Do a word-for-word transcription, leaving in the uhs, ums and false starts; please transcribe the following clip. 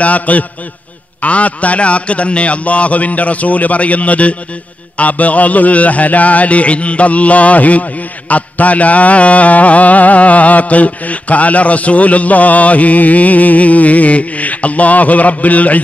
തലാഖ്. ആ തലാഖ് തന്നെ അള്ളാഹുവിന്റെ റസൂല് പറയുന്നത് അബ്ഗളുൽ ഹലാലി ഇൻദല്ലാഹി അത്തലാഖ് ഖാല റസൂലുള്ളാഹി. അല്ലാഹു റബ്ബുൽ.